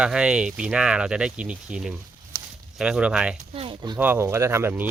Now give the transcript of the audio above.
ให้ปีหน้าเราจะได้กินอีกทีหนึ่ง ใช่ไหมคุณอภัย ใช่ คุณพ่อผมก็จะทำแบบนี้